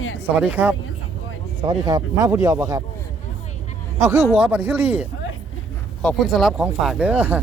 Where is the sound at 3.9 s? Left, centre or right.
Centre.